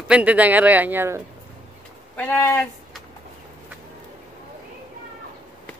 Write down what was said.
Repente te han regañado. Buenas.